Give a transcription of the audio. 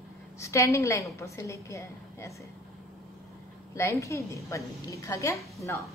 Standing line ऊपर से लेके आए, ऐसे लाइन खींच दी, बन लिखा गया न।